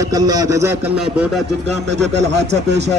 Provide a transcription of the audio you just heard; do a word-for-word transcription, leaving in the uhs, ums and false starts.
अल्लाह जज़ाकल्लाह। बोडा चिनगाम में जो कल हादसा पेश आया।